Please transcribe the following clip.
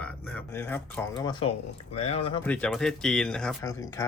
าทนะครับนี่นะครับของก็มาส่งแล้วนะครับ ผลิตจากประเทศจีนนะครับทางสินค้า